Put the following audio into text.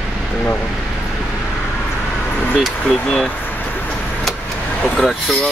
No. Bych klidně pokračoval.